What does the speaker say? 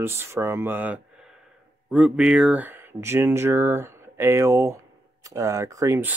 From root beer, ginger, ale, cream.